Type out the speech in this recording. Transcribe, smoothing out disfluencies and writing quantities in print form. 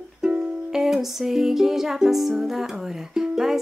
Eu sei que já passou da hora, mas